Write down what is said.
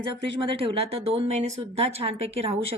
जर फ्रीजमध्ये ठेवला तर 2 महिनेसुद्धा छानपैकी राहू शकतो.